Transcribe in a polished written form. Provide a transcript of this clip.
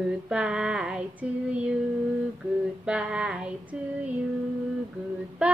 Goodbye to you, goodbye to you, goodbye.